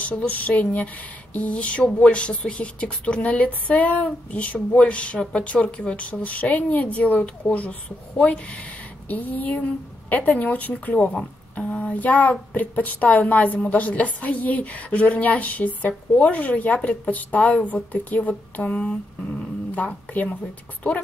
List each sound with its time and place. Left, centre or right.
0.3 s a woman's voice: left
9.1 s a woman's voice: left